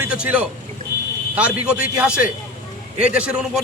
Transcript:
ছিল। তার বিগত ইতিহাসে এই দেশের 49।